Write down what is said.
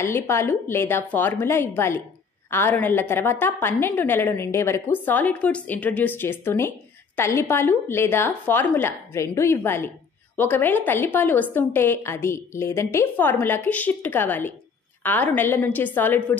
తల్లిపాలు లేదా ఫార్ములా ఇవ్వాలి. 6 నెలల తర్వాత 12 నెలలు నిండే వరకు solid foods introduce చేస్తూనే తల్లిపాలు లేదా ఫార్ములా రెండూ ఇవ్వాలి. ఒకవేళ తల్లిపాలు వస్తుంటే అది, లేదంటే ఫార్ములాకి షిఫ్ట్ కావాలి. 6 నెలల నుంచి సాలిడ్ ఫుడ్స్.